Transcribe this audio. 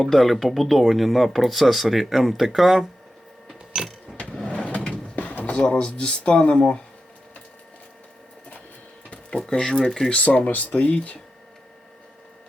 Моделі побудовані на процесорі МТК. Зараз дістанемо. Покажу, який саме стоїть.